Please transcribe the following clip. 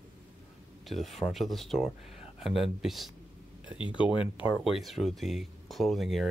To the front of the store, and then you go in partway through the clothing area.